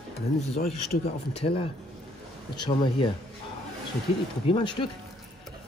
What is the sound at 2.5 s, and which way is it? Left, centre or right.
Speech, centre.